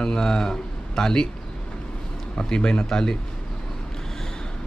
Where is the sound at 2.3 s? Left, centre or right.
Left.